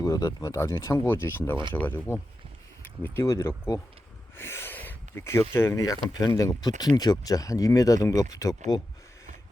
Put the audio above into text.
여기다 나중에 참고해 주신다고 하셔가지고 여기 띄워드렸고, 기역자 형이 약간 변형된 거, 붙은 기역자 한 2m 정도가 붙었고.